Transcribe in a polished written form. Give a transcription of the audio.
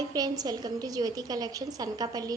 Friends, welcome to Jyothi collections Anakapalli.